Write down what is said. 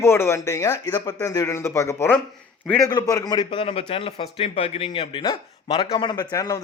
Board வண்டிங்க. இதை பற்றி இந்த வீடியோ வந்து பார்க்க போகிறோம். வீடியோக்குள்ள போறதுக்கு முன்னாடி இப்போ தான் நம்ம சேனலை ஃபஸ்ட் டைம் பார்க்குறீங்க அப்படின்னா மறக்காம நம்ம சேனலை வந்து